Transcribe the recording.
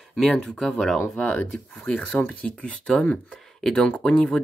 Mais en tout cas, voilà, on va découvrir son petit custom. Et donc au niveau